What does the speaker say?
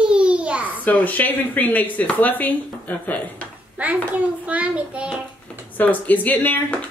So shaving cream makes it fluffy? Okay. Mine's getting slimy there. So it's getting there?